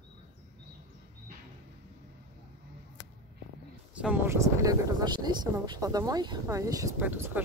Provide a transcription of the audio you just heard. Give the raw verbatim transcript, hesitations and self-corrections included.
Все, мы уже с коллегой разошлись, она ушла домой, а я сейчас пойду схожу.